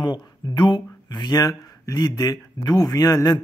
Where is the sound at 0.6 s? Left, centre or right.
Left.